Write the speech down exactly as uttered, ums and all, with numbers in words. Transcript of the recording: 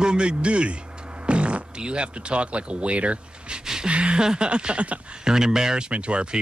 Go make duty. Do you have to talk like a waiter? You're an embarrassment to our people.